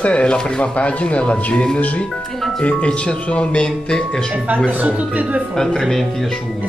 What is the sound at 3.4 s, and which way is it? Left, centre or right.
Music, left.